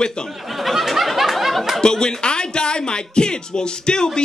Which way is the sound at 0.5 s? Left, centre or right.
Centre.